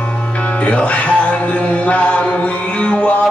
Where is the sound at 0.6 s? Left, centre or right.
Left.